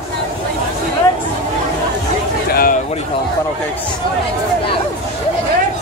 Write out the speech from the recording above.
What do you call them? Funnel cakes.